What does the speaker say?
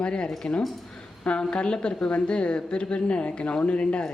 மாதிரி அரைக்கணும். கடலைப்பருப்பு வந்து பெருபெருன்னு அரைக்கணும், 1 2 அரைக்கணும்.